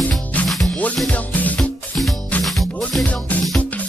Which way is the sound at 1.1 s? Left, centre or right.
Left.